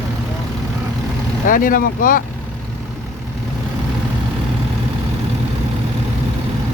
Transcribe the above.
นี่ละหม่องเกาะ.